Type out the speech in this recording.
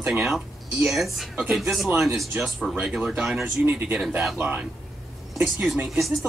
Out? Yes. Okay, this line is just for regular diners. You need to get in that line. Excuse me, is this the